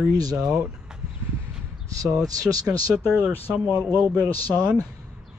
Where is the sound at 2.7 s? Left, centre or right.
Right.